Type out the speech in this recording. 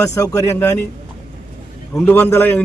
సౌకర్యం కానీ 200.